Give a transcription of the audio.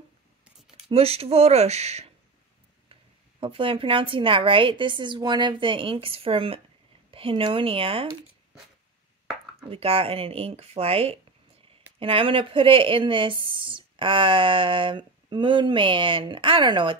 Mustvörös. Hopefully I'm pronouncing that right. This is one of the inks from Pennonia we got in an ink flight. And I'm going to put it in this Moon Man. I don't know what